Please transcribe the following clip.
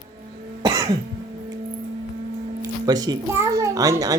પછી.